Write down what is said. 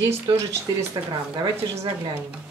Здесь тоже 400 грамм. Давайте же заглянем.